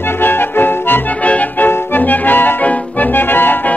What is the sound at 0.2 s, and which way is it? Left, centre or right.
Music, left.